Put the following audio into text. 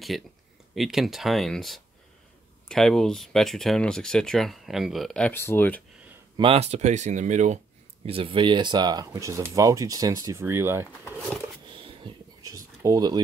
Kit. It contains cables, battery terminals, etc. And the absolute masterpiece in the middle is a VSR, which is a voltage sensitive relay, which is all that lives.